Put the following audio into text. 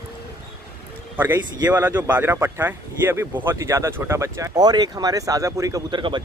और गाइस ये वाला जो बाजरा पट्टा है ये अभी बहुत ही ज़्यादा छोटा बच्चा है। और एक हमारे शाजापुरी कबूतर का बच्चा।